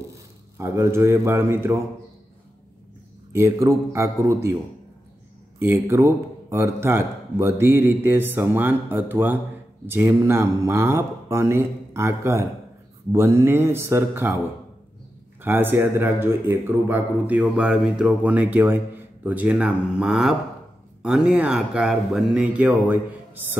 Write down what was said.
આગળ જોઈએ બાળમિત્રો, એકરૂપ આકૃતિઓ. એકરૂપ અર્થાત બધી રીતે સમાન અથવા જેમના માપ અને આકાર બંને સરખા હોય. ખાસ યાદ રાખજો, એકરૂપ આકૃતિઓ બાળમિત્રો કોને કહેવાય? તો જેના માપ અને આકાર બંને કેવા હોય?